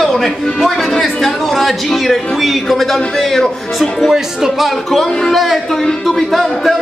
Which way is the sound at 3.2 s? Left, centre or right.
Centre.